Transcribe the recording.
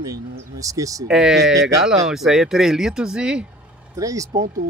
Não esquecer. É, galão, isso aí é 3 litros e... 3,8.